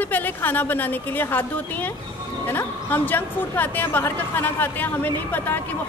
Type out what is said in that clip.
पहले खाना बनाने के लिए हाथ धोती हैं, है ना। हम जंक फूड खाते हैं, बाहर का खाना खाते हैं, हमें नहीं पता कि वो।